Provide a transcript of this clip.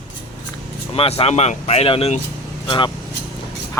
เอามาสามบังไปแล้วหนึ่งนะครับ